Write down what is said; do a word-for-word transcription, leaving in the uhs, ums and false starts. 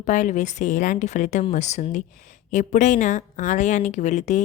రూపాయలు వేస్తే ఎలాంటి ఫలితం వస్తుంది? ఎప్పుడైనా ఆలయానికి వెళితే.